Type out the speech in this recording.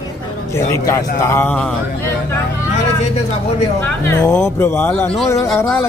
Qué rica está. No le siente el sabor, viejo. No, probala. No, agarrala.